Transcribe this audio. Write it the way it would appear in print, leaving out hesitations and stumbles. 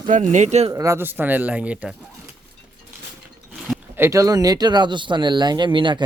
আপনার নেটের রাজস্থানের লেহেঙ্গা। এটা হলো নেটের রাজস্থানের লেহেঙ্গা, মিনাকারি।